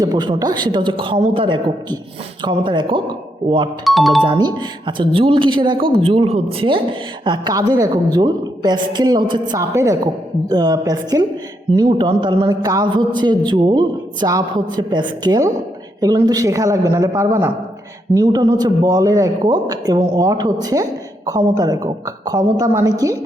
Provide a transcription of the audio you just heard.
যে প্রশ্নটা সেটা হচ্ছে ক্ষমতার একক কি? ক্ষমতার একক ওয়াট, আমরা জানি। আচ্ছা, জুল কিসের একক? জুল হচ্ছে কাজের একক জুল, প্যাসকেল হচ্ছে চাপের একক প্যাসকেল, নিউটন, তার মানে কাজ হচ্ছে জুল, চাপ হচ্ছে প্যাসকেল। এগুলো কিন্তু শেখা লাগবে, নাহলে পারবা না। নিউটন হচ্ছে বলের একক এবং ওয়াট হচ্ছে ক্ষমতার একক। ক্ষমতা মানে কি?